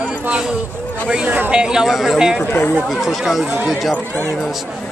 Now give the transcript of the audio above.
Were you prepared? Y'all were prepared? Yeah, we were prepared real good. Coach Kyler did a good job preparing us.